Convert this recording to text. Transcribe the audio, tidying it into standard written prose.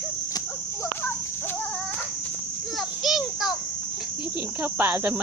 เกือบกิ้งตก ไม่กินข้าวป่าทำไม